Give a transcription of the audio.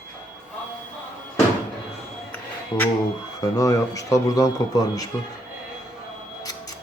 Oo, fena yapmış. Ta buradan koparmış bak.